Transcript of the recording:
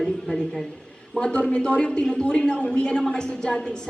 Balik-balikan. Mga dormitoryong tinuturing na uwian ng mga estudyanteng.